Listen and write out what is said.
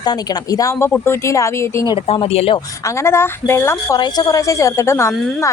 നിൽക്കണം. ഇതാകുമ്പോൾ പുട്ടുകുറ്റിയിൽ ആവി കയറ്റി എടുത്താൽ മതിയല്ലോ. അങ്ങനെ ദാ വെള്ളം കുറേശ്ശെ കുറേശ്ശെ ചേർത്തിട്ട് നന്നായി.